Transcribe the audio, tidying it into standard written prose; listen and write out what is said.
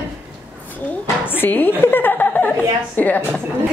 C? C? Yes. Yeah.